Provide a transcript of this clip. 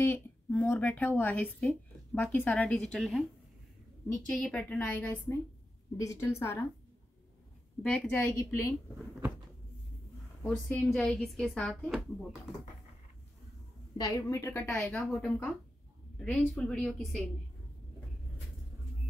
मोर बैठा हुआ है इस पे, बाकी सारा डिजिटल है। नीचे ये पैटर्न आएगा इसमें डिजिटल सारा। बैक जाएगी प्लेन और सेम जाएगी इसके साथ bottom. 2.5 metre cut आएगा बॉटम का। Range full video की सेम है।